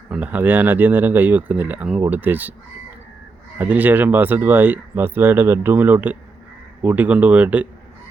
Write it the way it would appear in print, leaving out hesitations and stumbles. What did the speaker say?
ഉണ്ട്. അത് ഞാൻ അധികം നേരം കൈ വെക്കുന്നില്ല, അങ്ങ് കൊടുത്തേച്ച്. അതിനുശേഷം ബാസിത് ഭായിയുടെ ബെഡ്റൂമിലോട്ട് കൂട്ടിക്കൊണ്ടുപോയിട്ട്.